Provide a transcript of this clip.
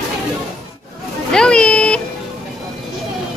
Zoe!